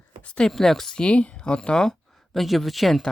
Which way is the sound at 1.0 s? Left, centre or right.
Left.